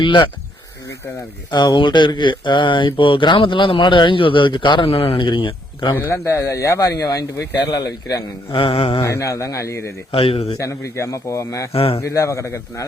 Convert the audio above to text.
இல்ல. எங்கிட்ட தான் இருக்கு. உங்கள்கிட்ட இருக்கு. இப்போ கிராமத்துல அந்த மாடு அழிஞ்சு வருது, அதுக்கு காரணம் என்னன்னு நினைக்கிறீங்க? கிராமத்துல எல்லாம் இந்த வியாபாரிங்க வாங்கிட்டு போய் கேரளால விக்கிறாங்க. அதனால தாங்க அழியிறது. அழியிறது. செனை பிடிக்காம போகாம விருதாவ கிடக்கிறதுனால.